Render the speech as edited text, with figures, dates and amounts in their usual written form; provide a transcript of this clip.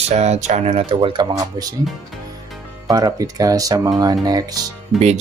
Sa channel na to. Welcome mga bossing. Para update ka sa mga next video.